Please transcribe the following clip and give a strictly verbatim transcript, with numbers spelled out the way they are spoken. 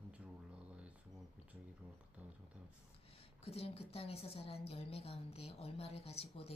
산지로 올라가 에스골 골짜기에 이르러 그 땅을 정탐하였다. 그들은 그 땅에서 자란 열매 가운데 얼마를 가지고.